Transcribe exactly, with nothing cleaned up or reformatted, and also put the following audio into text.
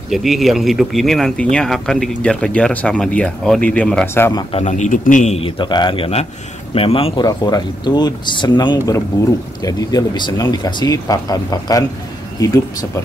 Jadi yang hidup ini nantinya akan dikejar-kejar sama dia. Oh, dia, dia merasa makanan hidup nih gitu kan. Karena memang kura-kura itu senang berburu. Jadi dia lebih senang dikasih pakan-pakan hidup seperti